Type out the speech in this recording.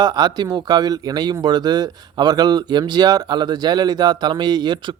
அதிமுகவில் இணையும் பொழுது அவர்கள் எம்ஜிஆர் அல்லது ஜெயலலிதா தலைமையை ஏற்றுக்